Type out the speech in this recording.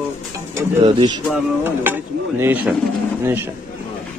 Nican, nican.